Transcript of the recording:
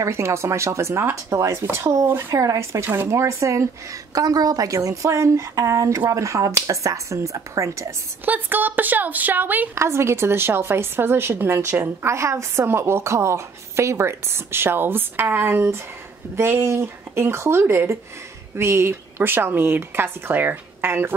Everything else on my shelf is not. The Lies We Told, Paradise by Toni Morrison, Gone Girl by Gillian Flynn, and Robin Hobb's Assassin's Apprentice. Let's go up a shelf, shall we? As we get to the shelf, I suppose I should mention I have some what we'll call favorites shelves, and they included the Richelle Mead, Cassie Clare, and